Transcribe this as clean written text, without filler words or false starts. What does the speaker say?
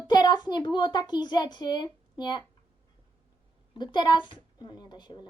Teraz nie było takiej rzeczy. Nie. Do teraz. No nie da się.